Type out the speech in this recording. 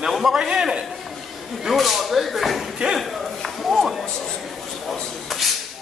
Now, where my right hand at? You do it all day, baby. You can. Come on.